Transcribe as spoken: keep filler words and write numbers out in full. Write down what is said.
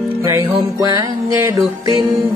Ngày hôm qua nghe được tin.